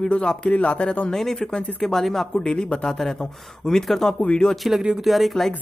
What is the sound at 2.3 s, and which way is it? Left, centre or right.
Speech, centre.